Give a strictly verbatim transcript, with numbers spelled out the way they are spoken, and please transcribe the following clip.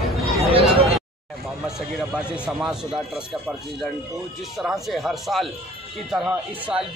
मोहम्मद सगीर अब्बासी, समाज सुधार ट्रस्ट का प्रेसिडेंट हूँ। जिस तरह से हर साल की तरह इस साल।